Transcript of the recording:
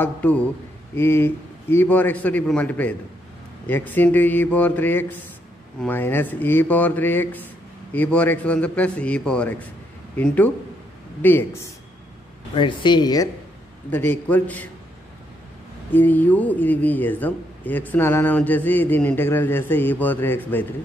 Log 2 ఈ ఈ power X తోటి ఇప్పుడు మల్టిప్లై చేద్దాం. X into e power 3x minus e power 3x e power x 1 plus e power x into dx. Right, see here, that equals ఇది U, ఇది వి చేద్దాం. ఎక్స్ని అలానే ఉంచేసి దీన్ని ఇంటిగ్రల్ చేస్తే e power 3x by 3.